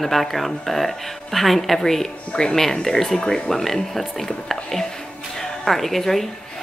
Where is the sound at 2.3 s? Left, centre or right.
Centre.